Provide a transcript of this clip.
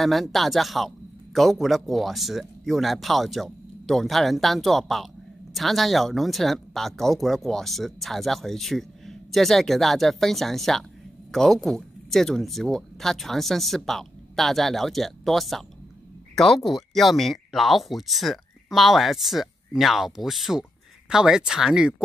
朋友们，大家好！枸骨的果实用来泡酒，懂它人当作宝。常常有农村人把枸骨的果实采摘回去。接下来给大家分享一下枸骨这种植物，它全身是宝，大家了解多少？枸骨又名老虎刺、猫儿刺、鸟不树，它为常绿。